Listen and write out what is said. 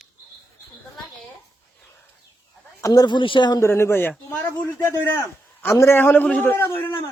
আপনার পুলিশে এখন ধরে নিব ভাইয়া। তোমার পুলিশ দিয়ে ধইরাম। আপনারা এখন পুলিশে ধইরাম।